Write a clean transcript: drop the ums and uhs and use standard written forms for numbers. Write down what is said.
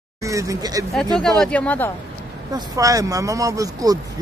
is and get everything. They're talking about your mother. That's fine, man. My mother's good.